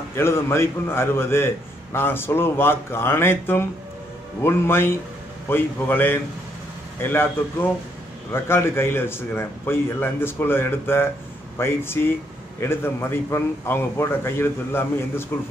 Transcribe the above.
எழுதும் மதிப்பெண் 60. நான் சொல்லும் வாக்கு அனைத்தும் உண்மை, பொய் புகழேன். எல்லாத்துக்கும் ரெக்கார்டு கையில் வச்சுருக்கிறேன். பொய் எல்லாம் எந்த ஸ்கூலில் எடுத்த பயிற்சி, எடுத்த மதிப்பெண், அவங்க போட்ட கையெழுத்து எல்லாமே எந்த ஸ்கூல்.